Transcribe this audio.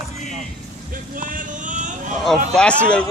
Oh, fácil el.